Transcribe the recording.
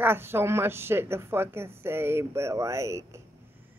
I got so much shit to fucking say, but like,